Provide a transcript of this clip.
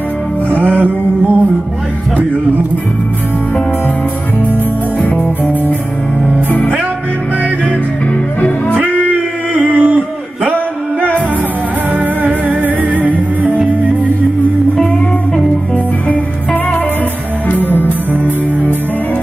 I don't wanna be alone. Help me make it through the night.